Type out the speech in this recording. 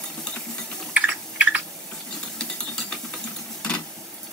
(no speech)